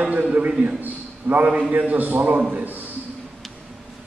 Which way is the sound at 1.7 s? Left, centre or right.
Right.